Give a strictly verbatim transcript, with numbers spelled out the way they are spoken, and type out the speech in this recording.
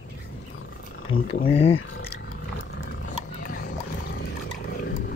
Untuk eh.